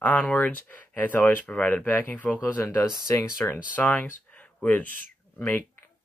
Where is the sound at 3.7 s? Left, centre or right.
Left.